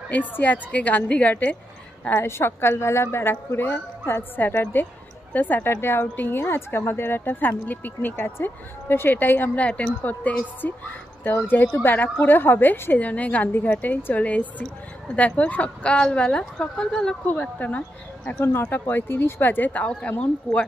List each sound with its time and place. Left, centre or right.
0.1 s a woman's voice: left
17.3 s speech: left
18.4 s speech: left